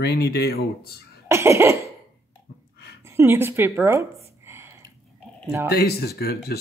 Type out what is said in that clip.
Rainy day oats. Newspaper oats? No. It tastes good, just.